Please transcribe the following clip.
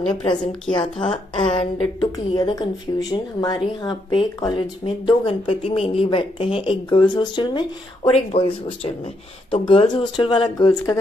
Present किया था। And to clear the confusion, हमारे यहाँ पे कॉलेज में दो गणपति मेनली बैठते हैं, एक गर्ल्स हॉस्टल में और एक बॉयज़ हॉस्टल में। तो गर्ल्स हॉस्टल वाला गर्ल्स का।